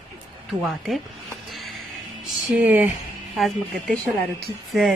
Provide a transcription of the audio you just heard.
Toate. Și azi mă gătesc și eu la rochiță.